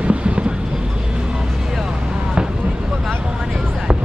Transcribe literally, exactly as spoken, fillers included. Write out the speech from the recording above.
是哦，啊，无你拄仔共我讲按呢会使。